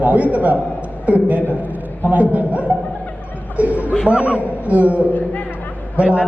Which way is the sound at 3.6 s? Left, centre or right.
Right.